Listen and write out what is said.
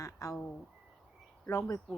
เอาลองไปปลูก